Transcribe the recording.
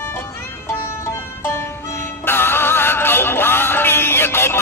打救下呢一個。